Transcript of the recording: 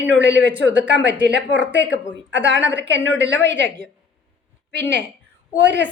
ഉള്ളിൽ വെച്ച് ഒതുക്കാൻ പറ്റില്ല, പുറത്തേക്ക് പോയി. അതാണ് അവർക്ക് എന്നോടുള്ള വൈരാഗ്യം. പിന്നെ ഒരു